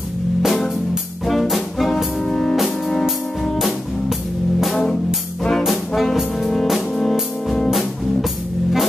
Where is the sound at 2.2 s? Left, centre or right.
Centre.